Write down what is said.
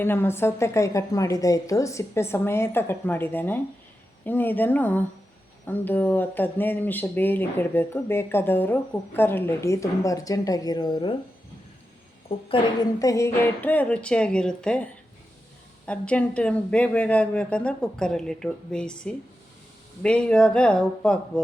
ನಮ್ಮ ಸೌತೆಕಾಯಿ ಕಟ್ ಮಾಡಿದ್ದಾಯಿತು, ಸಿಪ್ಪೆ ಸಮೇತ ಕಟ್ ಮಾಡಿದ್ದೇನೆ. ಇನ್ನು ಇದನ್ನು ಒಂದು 10-15 ನಿಮಿಷ ಬೇಯಲಿಕ್ಕೆ ಇಡಬೇಕು. ಬೇಕಾದವರು ಕುಕ್ಕರಲ್ಲಿಡಿ, ತುಂಬ ಅರ್ಜೆಂಟಾಗಿರೋರು. ಕುಕ್ಕರಿಗಿಂತ ಹೀಗೆ ಇಟ್ಟರೆ ರುಚಿಯಾಗಿರುತ್ತೆ. ಅರ್ಜೆಂಟ್ ನಮ್ಗೆ ಬೇಗ ಬೇಗ ಆಗಬೇಕಂದ್ರೆ ಕುಕ್ಕರಲ್ಲಿಟ್ಟು ಬೇಯಿಸಿ, ಬೇಯುವಾಗ ಉಪ್ಪು ಹಾಕ್ಬೋದು.